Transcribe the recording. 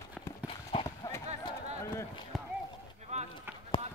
Ajde.